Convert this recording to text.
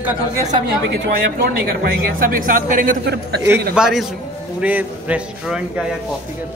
दिक्कत हो गया, सब यहीं पे खिंचवाए, अपलोड नहीं कर पाएंगे, सब एक साथ करेंगे तो फिर अच्छा नहीं लगता। एक बार इस पूरे रेस्टोरेंट का या कॉफ़ी का।